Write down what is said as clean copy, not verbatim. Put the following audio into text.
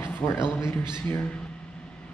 Four elevators here.